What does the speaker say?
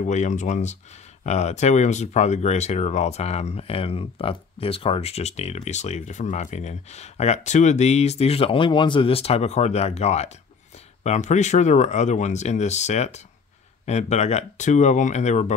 Williams ones. Ted Williams is probably the greatest hitter of all time, and his cards just need to be sleeved, from my opinion. I got two of these. These are the only ones of this type of card that I got, but I'm pretty sure there were other ones in this set, but I got two of them, and they were both